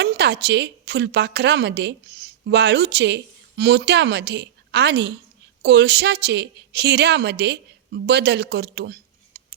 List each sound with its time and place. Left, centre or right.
0.0 s a woman's voice: right